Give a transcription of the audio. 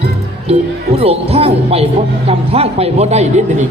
กูหลงทางไปบ่ จำทางไปบ่ได้เด้นี่